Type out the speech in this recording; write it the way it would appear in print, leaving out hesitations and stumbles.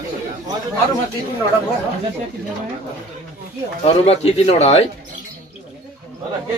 अरूमा ती तीनवटा है।